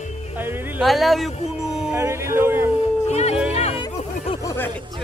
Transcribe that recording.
I really love you, Kunu. I really love you.